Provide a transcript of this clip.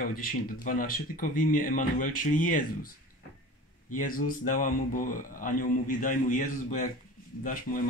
10 do 12, tylko w imię Emanuel, czyli Jezus. Jezus dała mu, bo anioł mówi, daj mu Jezus, bo jak dasz mu